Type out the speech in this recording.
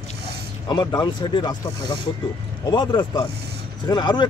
আমার ডান সাইডে রাস্তা থাকা সত্ত্বেও অবাধ রাস্তা, সেখানে আরও।